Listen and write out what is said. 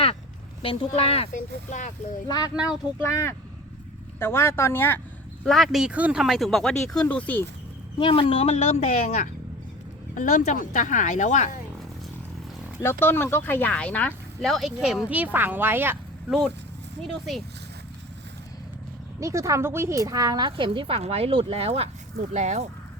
เป็นทุกราก เป็นทุกรากเลย รากเน่าทุกราก แต่ว่าตอนเนี้ยรากดีขึ้นทำไมถึงบอกว่าดีขึ้นดูสิ เนี่ยมันเนื้อมันเริ่มแดงอะ่ะ มันเริ่มจะหายแล้วอะ่ะ แล้วต้นมันก็ขยายนะ แล้วไอ้เข็มที่ฝังไว้อะ่ะหลุด นี่ดูสิ นี่คือทำทุกวิถีทางนะ เข็มที่ฝังไว้หลุดแล้วอะ่ะ หลุดแล้ว